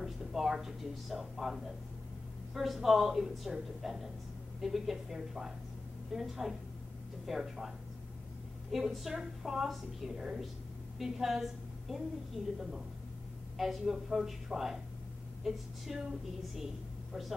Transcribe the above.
The bar to do so on this. First of all, it would serve defendants. They would get fair trials. They're entitled to fair trials. It would serve prosecutors because in the heat of the moment, as you approach trial, it's too easy for